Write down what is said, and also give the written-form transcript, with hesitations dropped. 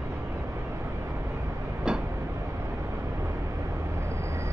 (no speech)